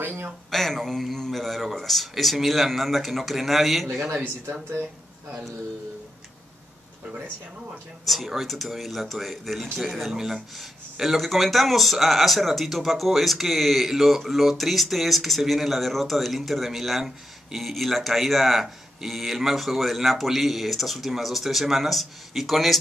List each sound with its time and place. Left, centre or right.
0.0 s a sound: right
0.5 s speech: centre
4.1 s speech: right
8.1 s speech: centre